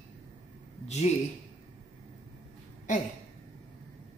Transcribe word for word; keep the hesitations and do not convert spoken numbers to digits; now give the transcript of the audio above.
G, A.